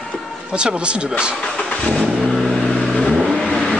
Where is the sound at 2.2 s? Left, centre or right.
Centre.